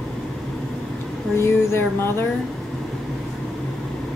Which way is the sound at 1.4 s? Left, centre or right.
Left.